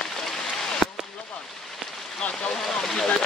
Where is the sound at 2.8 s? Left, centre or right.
Centre.